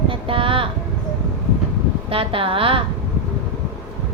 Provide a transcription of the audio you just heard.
தாத்தா தாத்தா.